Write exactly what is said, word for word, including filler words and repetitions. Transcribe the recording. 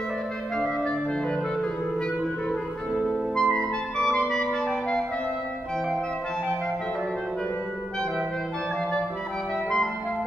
(no speech)